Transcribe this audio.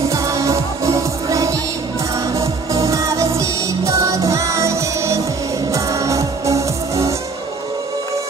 Україна, на весь світ одна єдина.